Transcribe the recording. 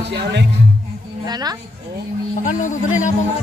Si Alex. Nana? Makano to diri na pa.